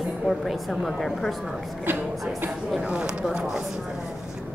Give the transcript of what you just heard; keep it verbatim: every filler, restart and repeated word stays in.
Incorporate some of their personal experiences in all both of the seasons.